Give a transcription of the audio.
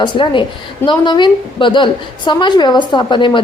असल्याने नवनवीन बदल समाज व्यवस्थापनेमध्ये.